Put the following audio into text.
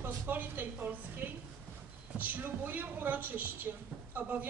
Rzeczypospolitej Polskiej ślubuję uroczyście.